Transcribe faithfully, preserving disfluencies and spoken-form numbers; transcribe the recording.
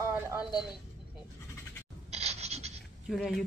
On underneath it. Julian, you.